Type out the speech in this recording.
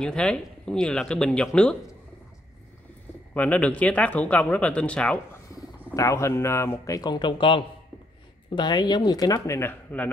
Như thế, giống như là cái bình giọt nước, và nó được chế tác thủ công rất là tinh xảo, tạo hình một cái con trâu con. Chúng ta thấy giống như cái nắp này nè, là.